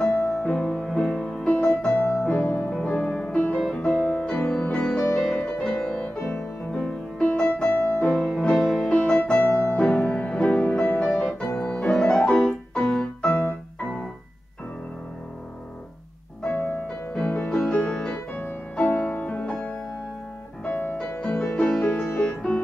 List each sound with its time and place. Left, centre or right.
0.0 s music: left
2.7 s music: centre
3.3 s music: centre
6.2 s music: centre
8.2 s music: centre
8.9 s music: centre
9.5 s music: left
9.8 s music: centre
12.4 s keyboard: centre
16.4 s music: left
16.8 s music: centre
20.6 s music: left